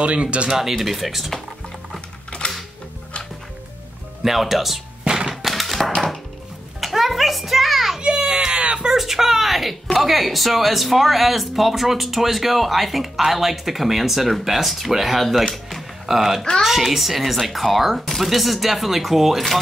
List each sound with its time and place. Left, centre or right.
0.0 s speech: right
0.5 s speech: centre
2.4 s music: left
4.2 s speech: centre
5.0 s thunk: centre
5.3 s a sound: centre
8.0 s baby cry: right
8.5 s a sound: right
8.8 s speech: centre
15.4 s music: centre
16.1 s speech: centre